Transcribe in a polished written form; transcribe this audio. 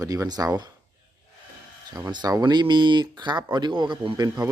วัสดีวันเสาร์ เช้าวันเสาร์วันนี้มีครับออดิโอครับผมเป็น power.